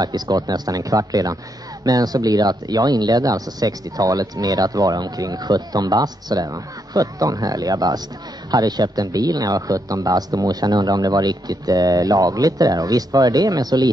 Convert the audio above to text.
Faktiskt gått nästan en kvart redan. Men så blir det att jag inledde alltså 60-talet med att vara omkring 17 bast sådär va. 17 härliga bast. Hade köpt en bil när jag var 17 bast och morsan undrade om det var riktigt lagligt det där. Och visst var det det, med så lite.